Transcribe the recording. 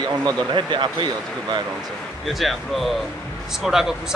Unlock गर्दाखेरि त्यो आफै हजुरको बाहिर आउँछ। यो चाहिँ हाम्रो स्कोडाको।